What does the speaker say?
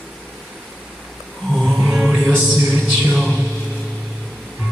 어렸을 적.